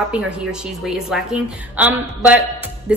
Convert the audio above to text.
Or he or she's weight is lacking. But this